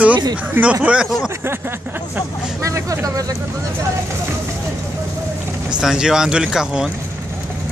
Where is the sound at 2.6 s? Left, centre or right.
Right.